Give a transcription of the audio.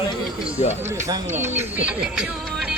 Yeah.